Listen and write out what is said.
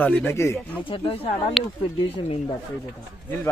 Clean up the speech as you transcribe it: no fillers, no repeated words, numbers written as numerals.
আলি নাকি? নিচেরটা হচ্ছে আড়ালি, উপরের হচ্ছে মেইন দাঁত, এই যেটা।